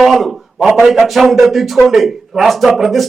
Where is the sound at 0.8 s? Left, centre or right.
Centre.